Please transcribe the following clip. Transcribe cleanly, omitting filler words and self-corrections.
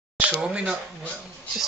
Show me not. Just.